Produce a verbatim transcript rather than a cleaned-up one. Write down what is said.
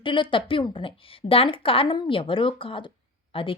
దృష్టిలో తప్పి ఉంటున్నాయి. దానికి కారణం ఎవరో కాదు, అది.